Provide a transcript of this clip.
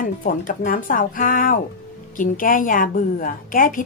ฝนกับน้ำซาวข้าว กินแก้ยาเบื่อ แก้พิษ